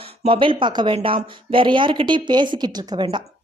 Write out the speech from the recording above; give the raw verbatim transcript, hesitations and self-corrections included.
Mobile பார்க்க வேண்டாம், வேறு யாருக்கிட்டையும் பேசிக்கிட்டு இருக்க வேண்டாம்.